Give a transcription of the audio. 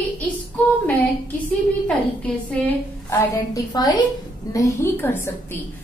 इसको मैं किसी भी तरीके से आइडेंटिफाई नहीं कर सकती।